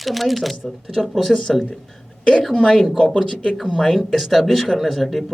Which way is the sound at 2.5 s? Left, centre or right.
Left.